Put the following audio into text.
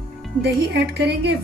दही ऐड करेंगे।